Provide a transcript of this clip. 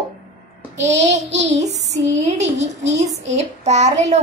AECD is a parallelogram.